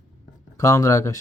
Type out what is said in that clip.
Tamamdır arkadaşlar.